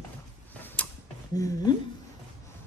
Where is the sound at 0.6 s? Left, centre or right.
Centre.